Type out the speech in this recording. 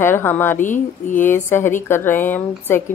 हमारी ये सहरी कर रहे हैं हम सेकंड।